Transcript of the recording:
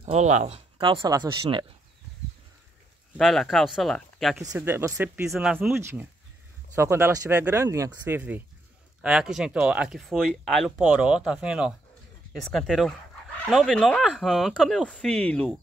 Ó lá, ó. Calça lá seu chinelo. Vai lá, calça lá. Porque aqui você pisa nas mudinhas. Só quando ela estiver grandinha que você vê. Aí aqui, gente, ó. Aqui foi alho poró, tá vendo, ó? Esse canteiro... Não, vê, não arranca, meu filho.